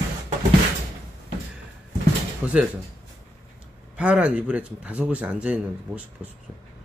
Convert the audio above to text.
보세요, 저. 파란 이불에 지금 다소곳이 앉아있는 모습 보십시오.